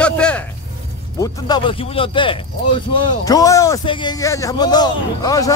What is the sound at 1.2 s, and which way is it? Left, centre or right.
A man's voice, centre.